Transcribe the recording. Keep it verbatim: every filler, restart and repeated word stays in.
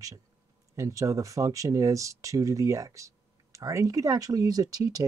And so the function is two to the x. All right, and you could actually use a t-table.